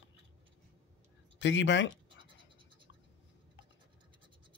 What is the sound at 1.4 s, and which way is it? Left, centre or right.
Speech, left.